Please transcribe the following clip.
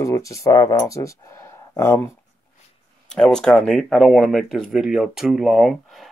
Which is 5 ounces. That was kind of neat. I don't want to make this video too long.